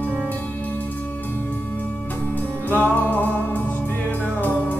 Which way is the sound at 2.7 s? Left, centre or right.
Left.